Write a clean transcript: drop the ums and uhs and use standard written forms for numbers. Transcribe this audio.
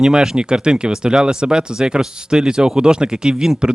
Анімешні картинки виставляли себе, то це якраз в стилі цього художника, який він.